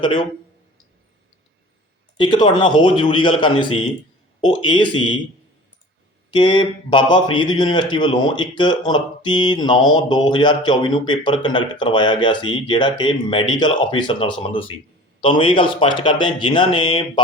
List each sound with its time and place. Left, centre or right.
2.1 s speech: centre
6.3 s speech: centre